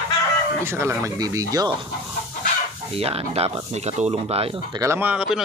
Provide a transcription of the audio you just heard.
Mag-isa ka lang nagbibideo. Ayan, dapat may katulong tayo. Teka lang mga Kapinoy.